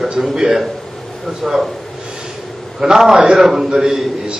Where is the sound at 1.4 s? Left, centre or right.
Centre.